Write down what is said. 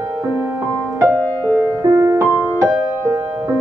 (no speech)